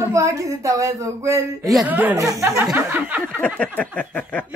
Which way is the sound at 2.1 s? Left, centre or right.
Right.